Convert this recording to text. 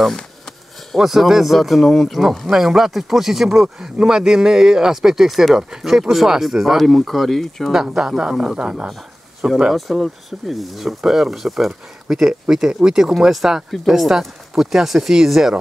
O să vezi. N-am umblat înăuntru. Nu, n-ai umblat, pur și simplu numai din aspectul exterior. Și ai pus-o astăzi, da? Are mâncare aici, Da. Superb. Iar asta la altă se vede. Superb, superb. Uite, uite, uite cum ăsta putea să fie zero.